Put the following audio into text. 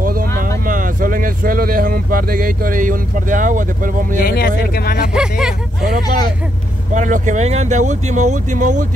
Todo, mamá. Solo en el suelo dejan un par de Gatorade y un par de agua. Después vamos a ir a recoger. Acerque más la botella. Solo para los que vengan de último, último, último.